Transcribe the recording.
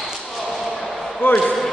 Kuis.